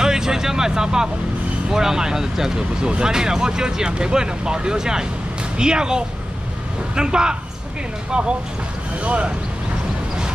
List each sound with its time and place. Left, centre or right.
0.0 s speech: centre; by 9.3 s right